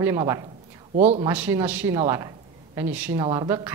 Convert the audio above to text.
Проблема бар. Ол машина шиналары, яғни шиналарды.